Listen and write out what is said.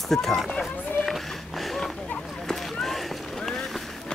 The top.